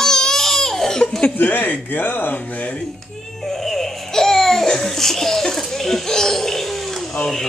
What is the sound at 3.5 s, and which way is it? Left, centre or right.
Speech, centre.